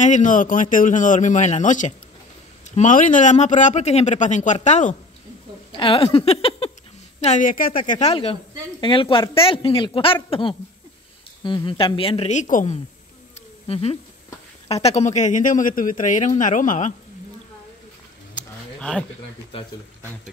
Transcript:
A decir, no, con este dulce no dormimos en la noche. Mauri no le damos a probar porque siempre pasa encuartado. Nadie que hasta que salga. En el cuartel, en el cuarto. También rico. Hasta como que se siente como que trajeran un aroma, ¿va? Ay. Que traen pistacho los que están.